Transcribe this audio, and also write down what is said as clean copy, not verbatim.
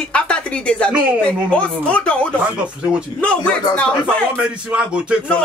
After 3 days, I No, no, no, no, no. Hold on, hold on. Thank God for say wetin. No, wait now. If I want medicine, I go take for.